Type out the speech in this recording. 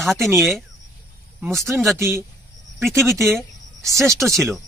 হাতে নিয়ে মুসলিম জাতি পৃথিবীতে শ্রেষ্ঠ ছিল।